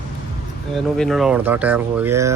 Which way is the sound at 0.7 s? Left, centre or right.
Centre.